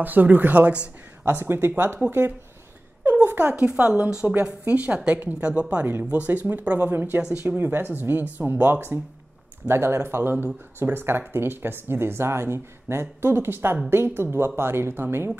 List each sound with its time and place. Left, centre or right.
0.0 s speech: right
1.2 s speech: right